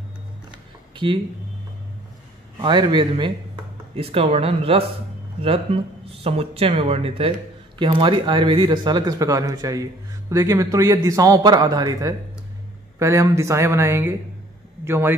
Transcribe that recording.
कि आयुर्वेद में इसका वर्णन रस रत्न समुच्चय में वर्णित है कि हमारी आयुर्वेदिक रसशाला किस प्रकार होनी चाहिए। तो देखिए मित्रों, ये दिशाओं पर आधारित है। पहले हम दिशाएं बनाएंगे जो हमारी।